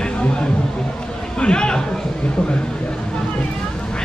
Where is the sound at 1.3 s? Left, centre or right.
Left.